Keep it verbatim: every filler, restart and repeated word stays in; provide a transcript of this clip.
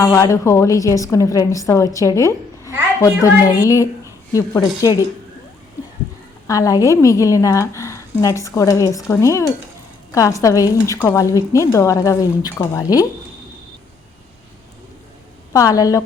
వాడు హోలీ చేసుకుని ఫ్రెండ్స్తో వచ్చాడు. పొద్దున్న వెళ్ళి ఇప్పుడు వచ్చాడు. అలాగే మిగిలిన నట్స్ కూడా వేసుకొని కాస్త వేయించుకోవాలి. వీటిని దోరగా వేయించుకోవాలి. పాలల్లో.